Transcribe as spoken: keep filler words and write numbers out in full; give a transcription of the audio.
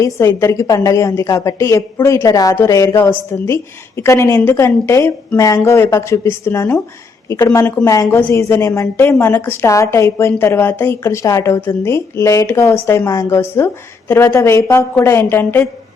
So ఇద్దరికి పండగే ఉంది కాబట్టి ఎప్పుడు ఇట్లా రాదు, రేర్గా వస్తుంది. ఇక నేను ఎందుకంటే మ్యాంగో వేపాకు చూపిస్తున్నాను. ఇక్కడ మనకు మ్యాంగో సీజన్ ఏమంటే మనకు స్టార్ట్ అయిపోయిన తర్వాత ఇక్కడ స్టార్ట్ అవుతుంది, లేట్గా వస్తాయి మ్యాంగోస్. తర్వాత వేపాకు కూడా ఏంటంటే.